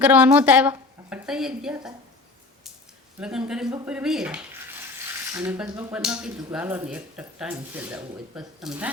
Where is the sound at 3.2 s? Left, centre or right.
Centre.